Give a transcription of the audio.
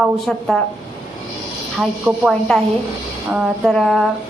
पाहू शकता, हा इको पॉईंट आहे. तर.